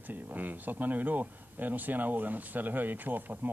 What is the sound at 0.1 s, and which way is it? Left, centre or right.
Speech, right.